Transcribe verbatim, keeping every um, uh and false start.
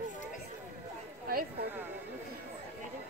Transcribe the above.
I have four people.